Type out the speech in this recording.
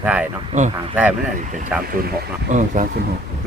ซ้ายเนาะ เออ ข้างซ้ายมันอันนี้เป็น306เนาะ เออ306